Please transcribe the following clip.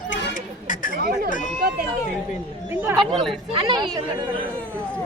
అన్న.